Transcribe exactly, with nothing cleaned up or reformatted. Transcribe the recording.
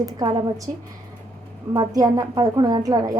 కాలం వచ్చి మధ్యాహ్నం పదకొండు గంటల.